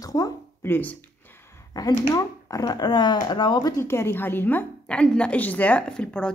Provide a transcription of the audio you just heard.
3 plus. عندنا الروابط الكارهة للماء، عندنا أجزاء في.